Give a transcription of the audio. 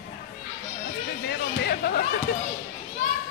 That's good man on man, huh?